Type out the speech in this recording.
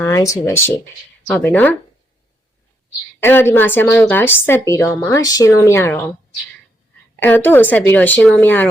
9ဆိုပြီးရှိဟုတ်ပြီနော်အဲ့တော့ဒီမှာဆရာမတို့ကဆက်ပြီးတော့မှရှင်းလို့မရတော့အဲ့တော့သူ့ကိုဆက်ပြီးတော့ရှင်းလို့မရတော့။